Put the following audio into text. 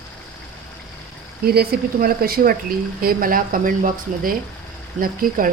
ही recipe तुम्हाला कशी वाटली हे मला कमेंट बॉक्समध्ये नक्की कळवा.